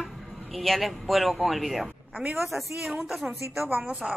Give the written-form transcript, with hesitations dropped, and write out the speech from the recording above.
Y ya les vuelvo con el video. Amigos, así en un tazoncito vamos a